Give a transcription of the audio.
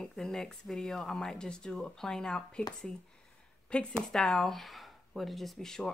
The next video, I might just do a plain out pixie style, where it'll just be short.